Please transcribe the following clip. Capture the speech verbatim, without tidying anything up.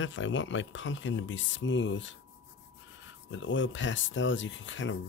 If I want my pumpkin to be smooth, with oil pastels you can kind of